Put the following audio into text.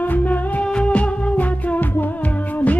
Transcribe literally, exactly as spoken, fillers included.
Now what I want.